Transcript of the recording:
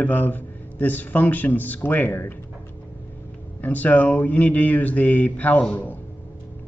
Of this function squared. And so you need to use the power rule.